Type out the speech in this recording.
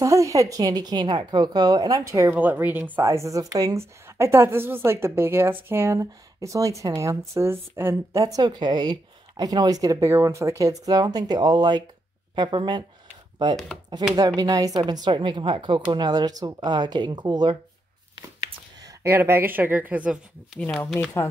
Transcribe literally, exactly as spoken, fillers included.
Saw they had candy cane hot cocoa, and I'm terrible at reading sizes of things. I thought this was like the big ass can. It's only ten ounces, and that's okay. I can always get a bigger one for the kids because I don't think they all like peppermint, but I figured that would be nice. I've been starting to make them hot cocoa now that it's uh, getting cooler. I got a bag of sugar because of, you know, me.